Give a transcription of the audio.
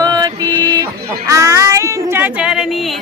होती आईंच्या चरणी.